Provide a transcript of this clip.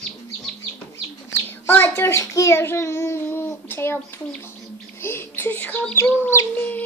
O, që shkjeshin mu, që jo punë. Që shka boni?